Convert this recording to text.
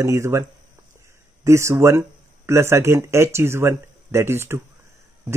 Is 1. This 1 plus again h is 1, that is 2.